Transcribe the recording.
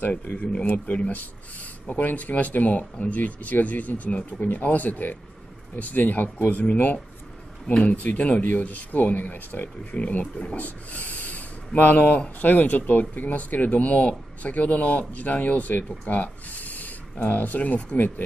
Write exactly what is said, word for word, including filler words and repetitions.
たいというふうに思っております。まあ、これにつきましても、あのいちがつじゅういちにちのところに合わせて、すでに発行済みのものについての利用自粛をお願いしたいというふうに思っております。まあ、あの最後にちょっと言っておきますけれども、先ほどの時短要請とか、あそれも含めて、